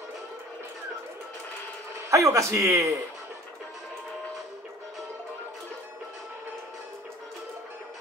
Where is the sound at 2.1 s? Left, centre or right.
Right.